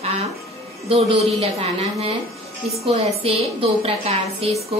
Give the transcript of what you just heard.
आप दो डोरी लगाना है। इसको ऐसे दो प्रकार से इसको।